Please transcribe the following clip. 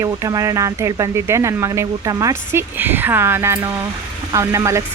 ಊಟ ಮಾಡೋಣ ಅಂತ ಹೇಳಿ ಬಂದಿದ್ದೆ. ನನ್ನ ಮಗನಿಗೆ ಊಟ ಮಾಡಿಸಿ ನಾನು ಅವನ್ನ ಮಲಗಿಸಿ.